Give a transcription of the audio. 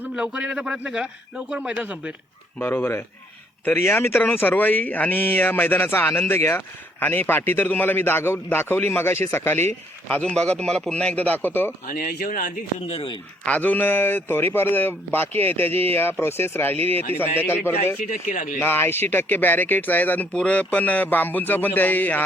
तुम्ही लवकर येण्याचा प्रयत्न करा, लवकर मैदान संपेल. बरोबर आहे. तर या मित्रांनो सर्वही आणि या मैदानाचा आनंद घ्या. आणि पाठी तर तुम्हाला मी दाखवली मगाशी सकाळी. अजून बघा, तुम्हाला पुन्हा एकदा दाखवतो. आणि याच्याहून अधिक सुंदर होईल. अजून थोडीफार बाकी आहे त्याची या प्रोसेस राहिलेली आहे ती संध्याकाळपर्यंत. 80% लागले. ना, 80% बॅरिकेड्स आहेत आणि पुरं पण बांबूंचा पण त्या.